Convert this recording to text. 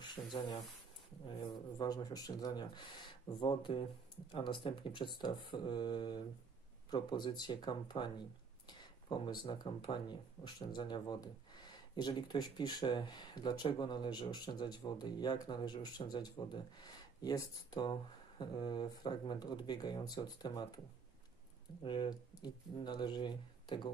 Ważność oszczędzania wody, a następnie przedstaw propozycję kampanii, pomysł na kampanię oszczędzania wody. Jeżeli ktoś pisze, dlaczego należy oszczędzać wodę, jak należy oszczędzać wodę, jest to fragment odbiegający od tematu i należy tego